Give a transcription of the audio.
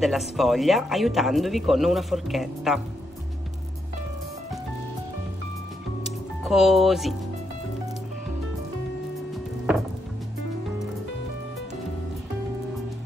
Della sfoglia aiutandovi con una forchetta. Così.